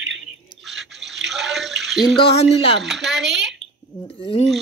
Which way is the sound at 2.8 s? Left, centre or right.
Centre.